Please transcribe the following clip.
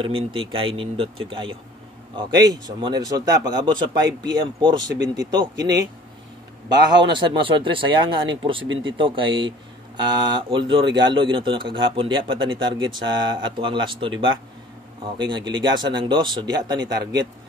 Perminti kay nindot jud kayo. Okay, so mo na resulta pag abot sa 5 PM 472 kini bahaw na sad mga swertres, sayang nga aning 472 kay although regalo gyud nato na kagahapon diha pa ta ni target sa ato ang lasto, di ba? Okay, nga giligasan ang dos, so diha ta ni target.